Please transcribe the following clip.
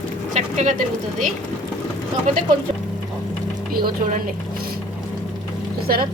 చక్కగా తిరుగుతుంది. కాకపోతే కొంచెం ఇగో చూడండి, చూసారా?